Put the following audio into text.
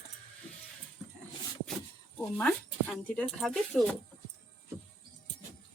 ও মা, আন্টিটা খাবে তো?